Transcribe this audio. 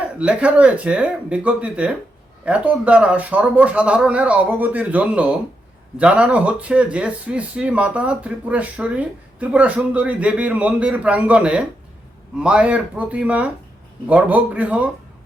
লেখা রয়েছে বিজ্ঞপ্তিতে, এতদ্বারা সর্বসাধারণের অবগতির জন্য জানানো হচ্ছে যে শ্রী শ্রী মাতা ত্রিপুরা সুন্দরী দেবীর মন্দির প্রাঙ্গণে মায়ের প্রতিমা, গর্ভগৃহ।